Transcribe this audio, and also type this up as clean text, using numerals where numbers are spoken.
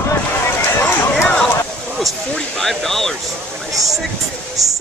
Oh yeah, it was $45. My sixth.